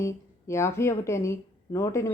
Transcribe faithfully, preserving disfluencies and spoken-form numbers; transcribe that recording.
యాభై ఒకటి అని, నూట ఎనిమిది.